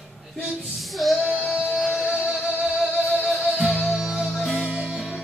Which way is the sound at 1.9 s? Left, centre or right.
Right.